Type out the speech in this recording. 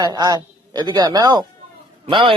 আয়, এদিকে আয়, ম্যাও ম্যাও।